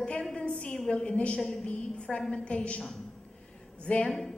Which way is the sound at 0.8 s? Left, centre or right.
Left.